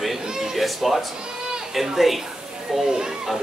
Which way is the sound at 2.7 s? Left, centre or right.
Centre.